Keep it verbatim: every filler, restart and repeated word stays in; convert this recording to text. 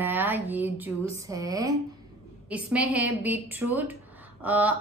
ये जूस है, इसमें है बीटरूट।